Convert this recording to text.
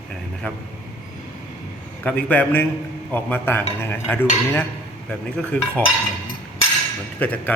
นะครับ กับอีกแบบหนึ่งออกมาต่างกันยังไงดูแบบนี้นะ แบบนี้ก็คือขอบเหมือนเกิดจากการ